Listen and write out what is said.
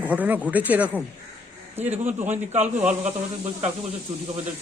ঘটনা ঘটেছে এরকম? এরকম তো হয়নি। কালকে ভালো কথা বলছে, কালকে বলছে চুরি হবে।